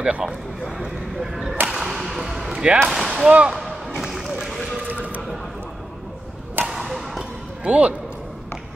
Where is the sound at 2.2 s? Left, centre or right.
Centre.